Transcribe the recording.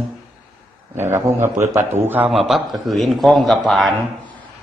แล้วก็ผมก็เปิดประตูเข้ามาปั๊บก็คือเห็นข้องกับผาน